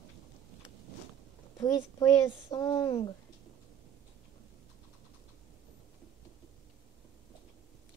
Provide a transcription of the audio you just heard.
Please play a song.